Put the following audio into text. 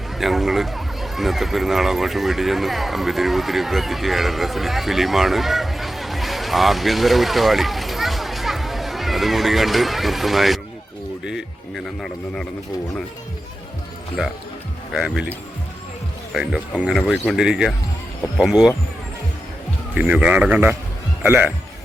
ഞങ്ങൾ ഇന്നത്തെ പെരുന്നാളാഘോഷം വീട്ടിൽ ചെന്ന് കമ്പിത്തിരി പൂത്തിരിയൊക്കെ കത്തിച്ച് 7:30 ഫിലിമാണ് ആഭ്യന്തര കുറ്റവാളി. അതും കൂടി കണ്ട് നിർത്തുന്നതായിരുന്നു. കൂടി ഇങ്ങനെ നടന്ന് നടന്ന് പോവാണ്. അല്ല ഫാമിലി അതിന്റെ ഒപ്പം ഇങ്ങനെ പോയിക്കൊണ്ടിരിക്കുക, ഒപ്പം പോവാ, പിന്നെ ഇവിടെ നടക്കണ്ട അല്ലേ?